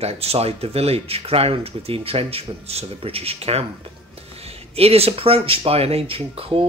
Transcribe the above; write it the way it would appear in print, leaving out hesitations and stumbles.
Outside the village, crowned with the entrenchments of a British camp. It is approached by an ancient